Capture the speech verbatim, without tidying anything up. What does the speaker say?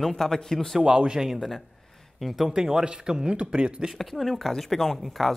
Não estava aqui no seu auge ainda, né? Então tem horas que fica muito preto. Deixa, aqui não é nenhum caso, deixa eu pegar um, um caso.